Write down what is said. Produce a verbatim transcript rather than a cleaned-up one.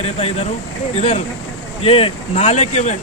रहता इधर इधर ये नाले के।